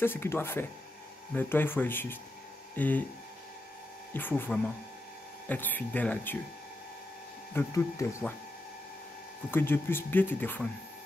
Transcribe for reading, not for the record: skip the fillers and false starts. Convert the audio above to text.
Ce qu'il doit faire. Mais toi, il faut être juste. Et il faut vraiment être fidèle à Dieu dans toutes tes voies pour que Dieu puisse bien te défendre.